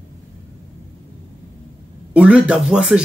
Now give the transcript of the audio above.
Au lieu d'avoir ce